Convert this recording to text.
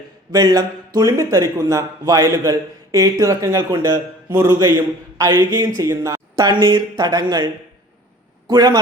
വെള്ളം തുളുമ്പിത്തെറിക്കുന്ന വയലുകൾ, ഏറ്റിറക്കങ്ങൾ കൊണ്ട് മുറുകയും അഴുകയും ചെയ്യുന്ന തണ്ണീർ തടങ്ങൾ,.